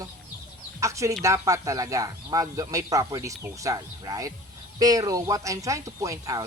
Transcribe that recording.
Actually, dapat talaga may proper disposal, right? Pero what I'm trying to point out